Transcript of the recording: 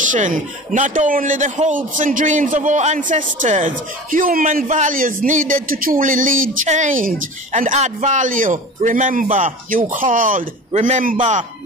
Not only the hopes and dreams of our ancestors, human values needed to truly lead change and add value. Remember, you called. Remember.